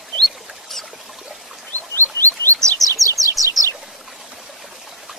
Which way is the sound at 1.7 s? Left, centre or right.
Left.